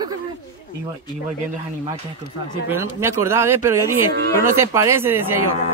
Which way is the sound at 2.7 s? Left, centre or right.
Centre.